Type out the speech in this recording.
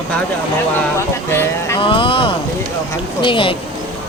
มะพร้าวจะเอามาวาของแท้ อ๋อ นี่เราคั้นสด นี่ไง